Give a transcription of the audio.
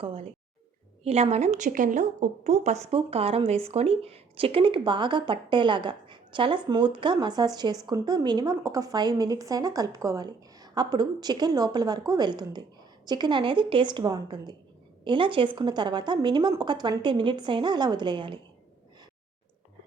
ఇలా మనం చికెన్లో ఉప్పు, పసుపు, కారం వేసుకొని చికెన్కి బాగా పట్టేలాగా చాలా స్మూత్గా మసాజ్ చేసుకుంటూ మినిమం ఒక 5 మినిట్స్ అయినా కలుపుకోవాలి. అప్పుడు చికెన్ లోపల వరకు వెళ్తుంది. చికెన్ అనేది టేస్ట్ బాగుంటుంది. ఇలా చేసుకున్న తర్వాత మినిమం ఒక 20 మినిట్స్ అయినా అలా వదిలేయాలి.